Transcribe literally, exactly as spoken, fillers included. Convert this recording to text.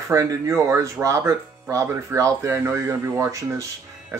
Friend and yours, Robert. Robert, if you're out there, I know you're gonna be watching this at